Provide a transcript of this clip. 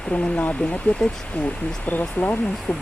Променади на п'ятачку між православним собором.